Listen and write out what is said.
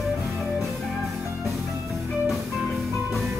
(no speech)